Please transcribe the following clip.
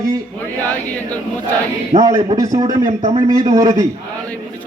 மொழியாகி எங்கள் மூச்சாகி, நாளை முடிசூடும் எம் தமிழ் மீது உறுதி. நாளை.